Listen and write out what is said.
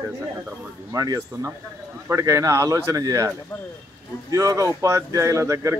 సంఘం తరఫున డిమాండ్ చేస్తున్నాం. ఇప్పటికైనా ఆలోచన చేయాలి. ఉద్యోగ ఉపాధ్యాయుల దగ్గర.